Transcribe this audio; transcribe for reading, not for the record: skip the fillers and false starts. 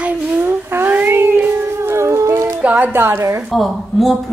Hi, Boo. How are you? Goddaughter. Oh, more.